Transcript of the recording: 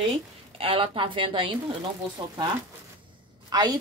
Ela tá vendo ainda, eu não vou soltar. Aí.